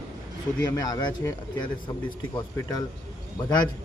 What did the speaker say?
સુધી અમે આવ્યા છે. અત્યારે sub district hospital બધા જ.